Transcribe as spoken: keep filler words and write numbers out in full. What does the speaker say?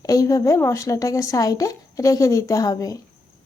এইভাবে মশলাটাকে সাইডে রেখে দিতে হবে।